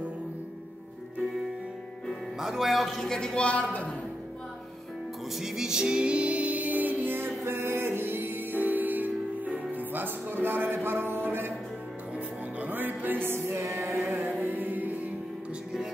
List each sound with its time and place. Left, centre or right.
2.4 s a man's voice: centre; by 3.9 s left
5.3 s music: centre; by 11.5 s right
12.5 s music: right
13.6 s music: right
14.4 s music: right